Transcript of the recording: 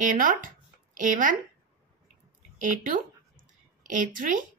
A0, A1, A2, A3.